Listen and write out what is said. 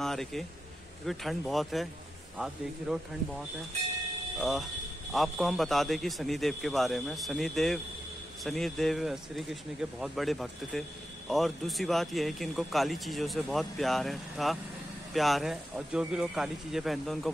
आ रखे क्योंकि ठंड बहुत है, आप देख ही रहे हो ठंड बहुत है। आपको हम बता दें कि शनिदेव के बारे में, शनिदेव श्री कृष्ण के बहुत बड़े भक्त थे। और दूसरी बात यह है कि इनको काली चीज़ों से बहुत प्यार है और जो भी लोग काली चीज़ें पहनते हैं उनको।